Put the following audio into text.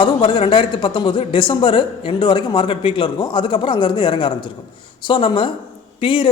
அதுவும் பாருங்கள், 2019 December end வரைக்கும் மார்க்கெட் பீக்கில் இருக்கும். அதுக்கப்புறம் அங்கேருந்து இறங்க ஆரம்பிச்சிருக்கும். ஸோ நம்ம பி.